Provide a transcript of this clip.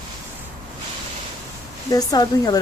Ve sardunyalarım.